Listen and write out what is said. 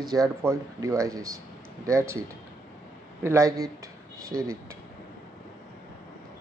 Z Fold devices. That's it. Please like it, share it.